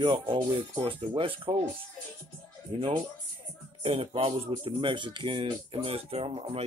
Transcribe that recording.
York all the way across the West Coast, you know? And if I was with the Mexicans, I'm like,